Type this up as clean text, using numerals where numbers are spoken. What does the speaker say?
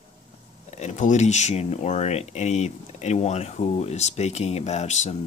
A politician or anyone who is speaking about some